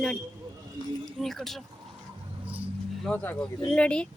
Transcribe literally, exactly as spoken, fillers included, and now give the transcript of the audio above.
ನೋಡಿ. ಕ್ಲೋಸ್ ಆಗೋಗಿದೆ. ಇಲ್ಲಿ ನೋಡಿ.